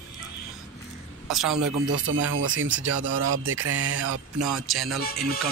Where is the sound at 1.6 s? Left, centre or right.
Right.